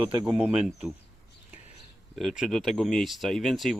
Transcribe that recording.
Do tego momentu, czy do tego miejsca i więcej.